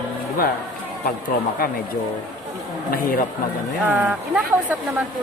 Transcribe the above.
Di ba, pag trauma ka, medyo mahirap mag ano yan. Kinakausap naman po.